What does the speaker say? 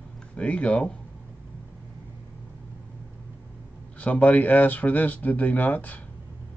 There you go. Somebody asked for this, did they not?